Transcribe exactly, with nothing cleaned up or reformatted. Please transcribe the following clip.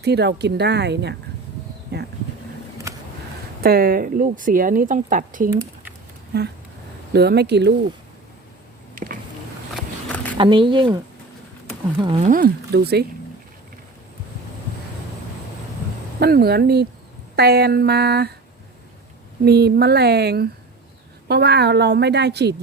ที่เรากินได้เนี่ย เนี่ย แต่ลูกเสียนี่ต้องตัดทิ้ง นะ เหลือไม่กี่ลูก อันนี้ยิ่ง อื้อหือดูสิ มันเหมือนมีแตนมา มีแมลง เพราะว่าเราไม่ได้ฉีด